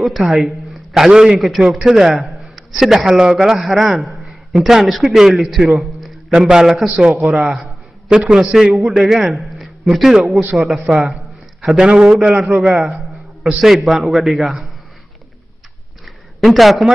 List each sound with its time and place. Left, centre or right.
0.0 s a man's voice: centre
6.3 s a man's voice: centre
7.3 s a man's voice: centre
10.9 s a man's voice: centre
13.4 s a sound: centre
13.7 s a man's voice: centre
16.1 s a sound: centre